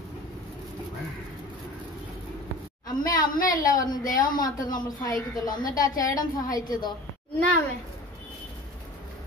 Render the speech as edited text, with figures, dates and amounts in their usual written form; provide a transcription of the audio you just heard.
അമ്മയല്ല പറഞ്ഞു ദൈവം മാത്രം നമ്മൾ സഹായിക്കത്തുള്ളൂ. എന്നിട്ട് ആ ചേട്ടൻ സഹായിച്ചതോ? എന്നാ അമ്മേ.